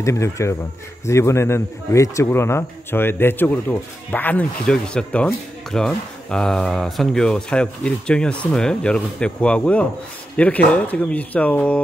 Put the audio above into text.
믿음의 독자 여러분. 그래서 이번에는 외적으로나 저의 내적으로도 많은 기적이 있었던 그런 선교 사역 일정이었음을 여러분께 고하고요. 이렇게 지금 24호.